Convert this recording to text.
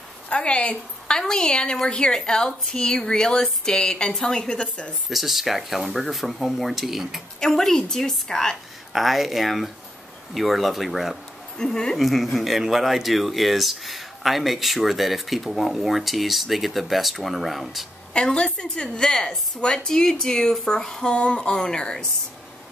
Okay, I'm Leanne, and we're here at LT Real Estate, and tell me who this is. This is Scott Kellenberger from Home Warranty Inc. And what do you do, Scott? I am your lovely rep. And what I do is I make sure that if people want warranties, they get the best one around. And listen to this. What do you do for homeowners?